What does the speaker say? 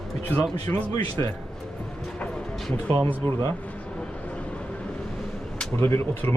360'ımız bu işte. Mutfağımız burada. Burada bir oturma.